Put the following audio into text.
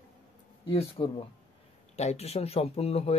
Use করব। Titration সম্পূর্ণ হয়ে।